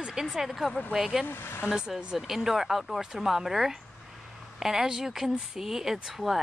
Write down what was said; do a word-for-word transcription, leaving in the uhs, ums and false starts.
Inside the covered wagon, and this is an indoor-outdoor thermometer. And as you can see, it's what?